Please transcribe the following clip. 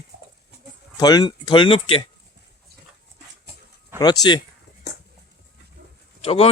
덜 눕게. 그렇지. 조금.